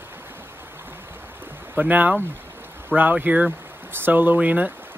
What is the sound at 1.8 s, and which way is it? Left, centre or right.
Speech, right.